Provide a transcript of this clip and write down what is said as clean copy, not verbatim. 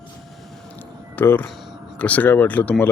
तर कसं काय वाटलं तुम्हाला?